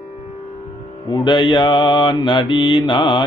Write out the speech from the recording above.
உடையான் அடி.